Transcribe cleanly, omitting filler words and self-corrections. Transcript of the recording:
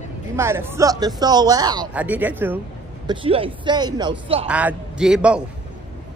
You might have sucked the soul out. I did that too. But you ain't saved no soul. I did both.